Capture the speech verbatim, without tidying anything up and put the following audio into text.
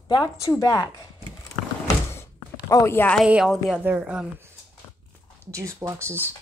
Back to back. Oh, yeah, I ate all the other, um, juice boxes.